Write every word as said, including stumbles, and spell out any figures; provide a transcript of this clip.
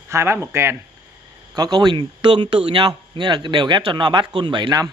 Hai bát một kèn, có cấu hình tương tự nhau, nghĩa là đều ghép cho loa bass côn bảy năm.